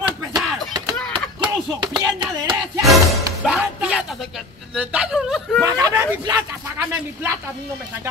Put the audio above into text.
A empezar. Cruzo, pierna derecha. ¡Págame mi plata, págame mi plata, a mí no me saca.